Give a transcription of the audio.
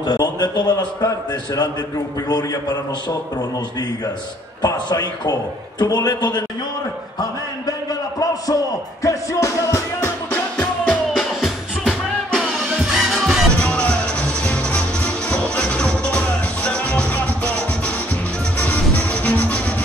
Donde todas las tardes serán de triunfo y gloria para nosotros, nos digas. Pasa, hijo, tu boleto del Señor. Amén. Venga el aplauso. Que se oiga la diana, muchachos. Suprema del Señor. Señoras, los destructores de Memo Campo.